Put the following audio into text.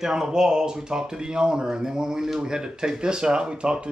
Down the walls, we talked to the owner, and then when we knew we had to take this out, we talked to